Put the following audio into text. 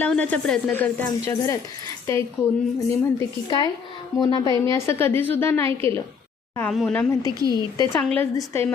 लावण्याचा प्रयत्न करते आमच्या घरात. ते ऐकून मनी म्हणते की काय मोनाबाई, मी असं कधीसुद्धा नाही केलं. हा मोना म्हणते की ते चांगलंच दिसतंय.